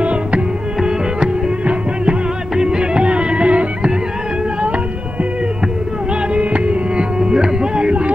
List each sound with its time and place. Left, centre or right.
0.0 s music: right
6.3 s music: right
7.2 s music: centre